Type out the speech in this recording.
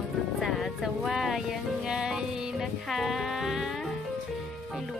จ๊ะจ๋าจะว่ายังไงนะคะ ไม่รู้